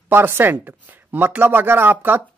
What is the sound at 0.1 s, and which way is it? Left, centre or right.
Speech, right.